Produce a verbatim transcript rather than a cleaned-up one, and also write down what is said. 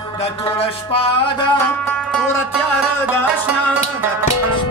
دا توره شپه ده، توره تیاره ده اشنا، دا توره.